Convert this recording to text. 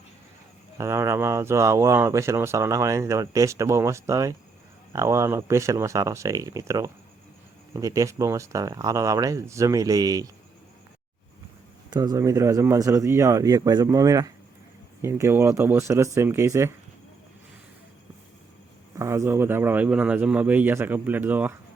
હવે આપણે આમાં જો આ ઓળાનો સ્પેશિયલ મસાલો નાખવાનો, એનાથી તમારો ટેસ્ટ બહુ મસ્ત આવે. આ ઓળાનો સ્પેશિયલ મસાલો છે એ મિત્રો, એનાથી ટેસ્ટ બહુ મસ્ત આવે. હાલો, આપણે જમી લઈએ. તો જો મિત્રો, જમવાનું શરૂ થઈ ગયા. વિવેકભાઈ જમવા મળ્યા, એમ કે ઓળો તો બહુ સરસ છે એમ કહે છે. આ જો બધા આપણા ભાઈ બહેનોના જમવા બેસી ગયા છે કમ્પ્લીટ જોવા.